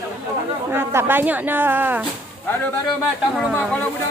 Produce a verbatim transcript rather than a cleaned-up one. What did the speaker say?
Ha, tak banyak dah. Baru baru mai tamu rumah kalau muda.